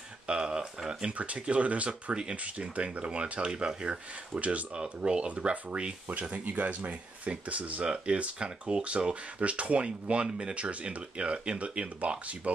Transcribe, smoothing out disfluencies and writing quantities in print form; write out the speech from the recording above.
In particular, there's a pretty interesting thing that I want to tell you about here, which is the role of the referee, which I think you guys may think this is kind of cool. So there's 21 miniatures in the box. You both